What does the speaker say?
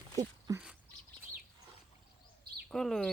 อุ๊บ ก็เลย